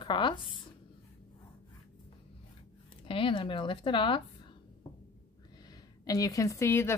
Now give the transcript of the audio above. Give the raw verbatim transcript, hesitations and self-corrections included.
Across. Okay, and then I'm gonna lift it off. And you can see the